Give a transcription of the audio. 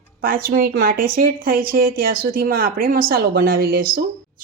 5 minute માટે set થાય છે ત્યાં સુધીમાં આપણે મસાલો બનાવી લેશું.